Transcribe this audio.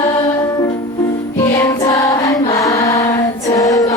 เพียงเธอหันมา เธอก็